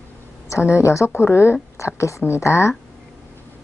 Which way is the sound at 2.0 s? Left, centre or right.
Left.